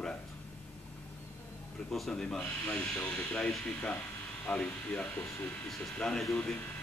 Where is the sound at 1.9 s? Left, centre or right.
Centre.